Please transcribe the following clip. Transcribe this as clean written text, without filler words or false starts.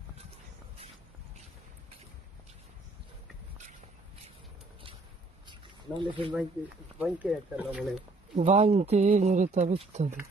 Vainti nyerita bitta.